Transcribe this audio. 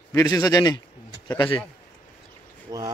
Beli di sini saja nih. Saya kasih. Wah.